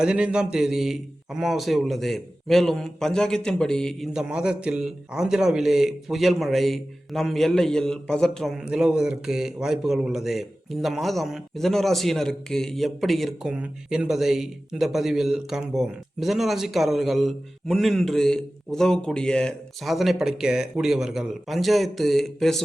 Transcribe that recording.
15ஆம் தேதி அமாவாசை உள்ளது. மேலும் பஞ்சாங்கத்தின்படி இந்த மாதத்தில் ஆந்திராவிலே புயல் மழை, நம் எல்லையில் பதற்றம் நிலவுவதற்கு வாய்ப்புகள் உள்ளது. இந்த மாதம் மிதுனராசியினருக்கு எப்படி இருக்கும் என்பதை இந்த பதிவில் காண்போம். மிதுனராசிக்காரர்கள் முன்னின்று உதவக்கூடிய சாதனை படைக்க கூடியவர்கள். பஞ்சாயத்து.